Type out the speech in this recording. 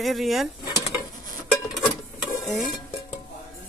ريال. اي.